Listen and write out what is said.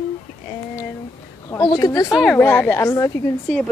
And oh, look at this little rabbit. I don't know if you can see it, but